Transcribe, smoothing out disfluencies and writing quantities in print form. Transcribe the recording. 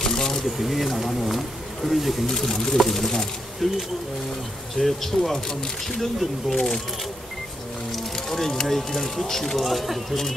건강하게 병행해 나가는 그런 이제 경기를 만들어야 됩니다. 결국 제 처와 한 7년 정도 오래 연애의 기간을 거치고 이제 결혼을.